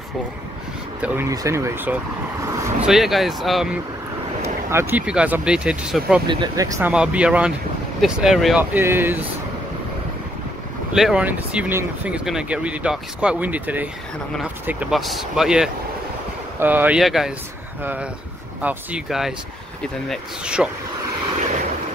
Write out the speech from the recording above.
For their own use anyway. So yeah guys, I'll keep you guys updated. So probably next time I'll be around this area is later on in this evening. I think it's gonna get really dark. It's quite windy today and I'm gonna have to take the bus. But yeah, guys, I'll see you guys in the next shop.